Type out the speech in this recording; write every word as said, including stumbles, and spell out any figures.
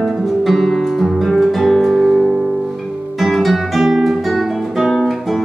(no speech)